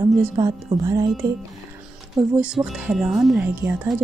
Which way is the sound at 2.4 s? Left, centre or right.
Centre.